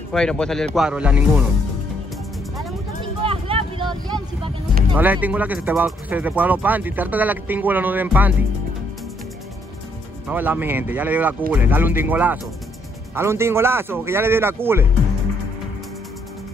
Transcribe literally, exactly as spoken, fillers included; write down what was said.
Güey, no puede salir el cuadro, ¿verdad? Ninguno. Dale muchas tingolas rápido, Jensi, para que no se te... No le des tingola que se te va, se te pongan los panties. Trata de la tingola, no den panty. No, ¿verdad, mi gente? Ya le dio la cule. Dale un tingolazo. Dale un tingolazo, que ya le dio la cule.